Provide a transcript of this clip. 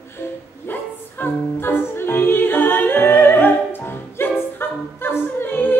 Jetzt hat das Lied ein End, jetzt hat das Lied.